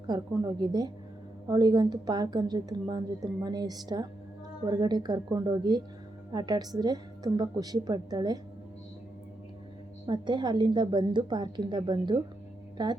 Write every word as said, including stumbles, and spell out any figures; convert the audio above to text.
ಕರ್ಕೊಂಡೋಗಿದ್ದೆ. ಅವಳಿಗಂತೂ park ಅಂದರೆ ತುಂಬ ಅಂದರೆ ತುಂಬಾ ಇಷ್ಟ. ಹೊರಗಡೆ ಕರ್ಕೊಂಡೋಗಿ ಆಟಾಡಿಸಿದ್ರೆ ತುಂಬ ಖುಷಿ ಪಡ್ತಾಳೆ. ಮತ್ತು ಅಲ್ಲಿಂದ ಬಂದು, ಪಾರ್ಕಿಂದ ಬಂದು ರಾತ್ರಿ.